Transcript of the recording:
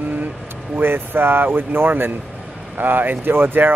With Norman and Daryl.